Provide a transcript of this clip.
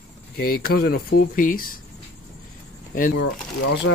Okay, it comes in a full piece, and we also